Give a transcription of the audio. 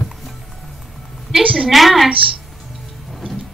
This is nice.